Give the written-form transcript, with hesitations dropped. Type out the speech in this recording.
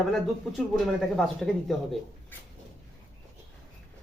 বেলা দুধ প্রচুর পরিমাণে তাকে বাছুরটাকে দিতে হবে।